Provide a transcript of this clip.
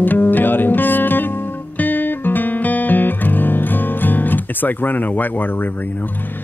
The audience. It's like running a whitewater river, you know?